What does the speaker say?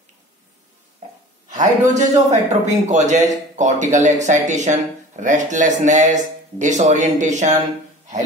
High doses of atropine causes cortical excitation, restlessness, disorientation,